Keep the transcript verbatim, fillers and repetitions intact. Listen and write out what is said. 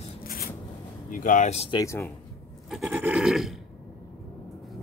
You guys stay tuned.